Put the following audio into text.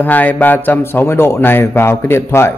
2 360 độ này vào cái điện thoại.